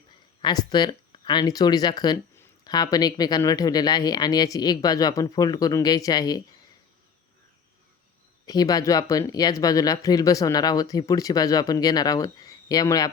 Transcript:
अस्तर आणि चोळीचा खण हा आपण एकमेकांवर ठेवलेला आहे आणि याची एक बाजू आपण फोल्ड करून घ्यायची आहे. ही बाजू आपण याच बाजूला फ्रिल बसवणार आहोत. ही पुढची बाजू आपण घेणार आहोत. यामुळे.